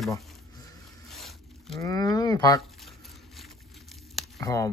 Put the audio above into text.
ບໍ່? ຜັກຫອມ.